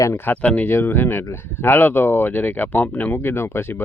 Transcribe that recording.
ખાતરની જરૂર છે ને એટલે. હાલો તો જરીક આ પંપને મૂકી દઉં પછી.